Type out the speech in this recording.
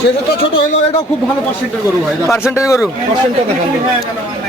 শেষেরটা ছোট হলো, এটাও খুব ভালো পার্সেন্টের গরু ভাই। পার্সেন্টেজ গরু। পার্সেন্টটা দেখান।